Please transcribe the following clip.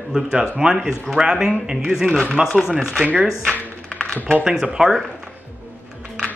Luke does. One is grabbing and using those muscles in his fingers to pull things apart.